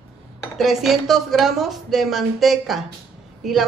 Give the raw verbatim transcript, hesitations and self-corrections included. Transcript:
trescientos gramos de manteca. Y la